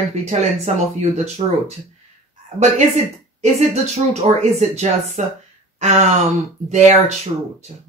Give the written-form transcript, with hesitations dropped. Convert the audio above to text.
Be telling some of you the truth. But is it the truth or is it just their truth?